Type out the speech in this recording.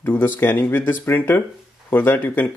do the scanning with this printer. For that you can